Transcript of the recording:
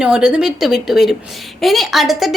ഓരോന്ന് വിട്ട് വിട്ട് വരും. ഇനി അടുത്ത.